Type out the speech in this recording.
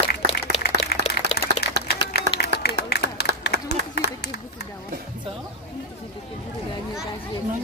Ty, Olka, a czemu ty się takie buty dała? Co? Czemu ty się takie buty dała, nie dała? No.